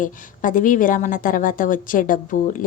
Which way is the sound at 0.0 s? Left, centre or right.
Left.